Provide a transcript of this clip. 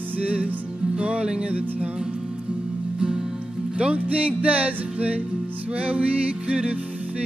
And calling of the town. Don't think there's a place where we could have.